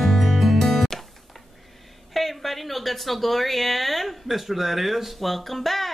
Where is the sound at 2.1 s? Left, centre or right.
Centre.